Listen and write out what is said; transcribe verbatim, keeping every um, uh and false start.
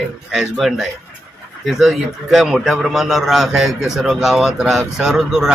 ॲजबंड आहे, तिथं इतक्या मोठ्या प्रमाणावर राख आहे की सर्व गावात राख, सर्वदूर.